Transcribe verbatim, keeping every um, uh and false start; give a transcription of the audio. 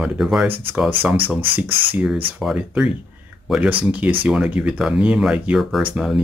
The device, it's called Samsung six Series forty-three, but just in case you want to give it a name, like your personal name.